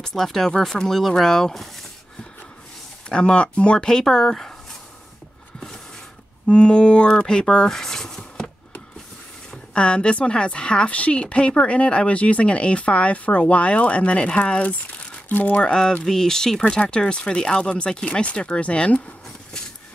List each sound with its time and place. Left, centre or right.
0.0 s speech: centre
3.1 s speech: left
4.0 s speech: centre
6.4 s speech: left
7.8 s a sound: centre
9.5 s a woman's voice: left
15.2 s speech: left
16.1 s speech: centre
16.9 s speech: left